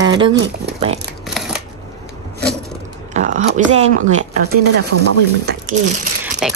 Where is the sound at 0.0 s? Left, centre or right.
Centre.